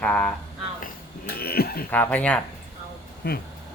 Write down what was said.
ฆ่าพยาธิ เอา